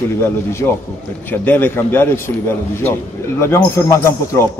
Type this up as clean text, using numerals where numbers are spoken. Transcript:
Livello di gioco, cioè deve cambiare il suo livello di gioco. L'abbiamo fermata un po' troppo.